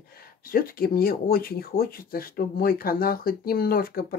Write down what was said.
Все-таки мне очень хочется, чтобы мой канал хоть немножко.